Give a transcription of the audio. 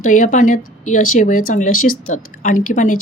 तर या पाण्यात या शेवया चांगल्या शिजतात. आणखी पाण्याची.